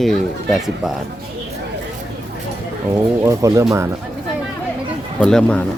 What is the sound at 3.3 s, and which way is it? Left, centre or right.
Speech, centre.